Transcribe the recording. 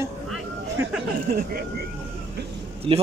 Телефон.